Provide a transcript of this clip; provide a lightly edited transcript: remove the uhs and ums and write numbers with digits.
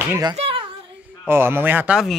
Vindo já? Ó, a mamãe já tá vindo.